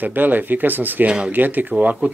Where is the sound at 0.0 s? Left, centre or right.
Right.